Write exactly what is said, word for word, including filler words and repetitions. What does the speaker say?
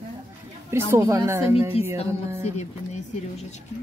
Прессованная, с аметистом, вот серебряные сережечки.